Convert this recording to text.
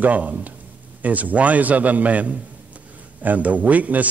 God is wiser than men, and the weakness